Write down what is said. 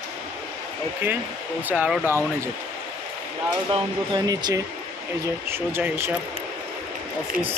ওকে, বলছে আরও ডাউনে যেতে। আরও ডাউন কোথায়? নিচে। এই যে সোজা হিসাব, অফিস।